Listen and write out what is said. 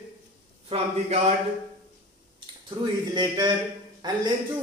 From the God through his letter, and Lencho.